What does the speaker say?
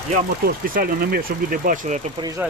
Я мотор спеціально не мив, щоб люди бачили, а то приїжджають.